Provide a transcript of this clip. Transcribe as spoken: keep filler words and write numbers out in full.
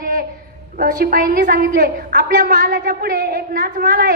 शिपाईंनी सांगितले, आपल्या महालाच्या पुढे एक नाच महाल आहे.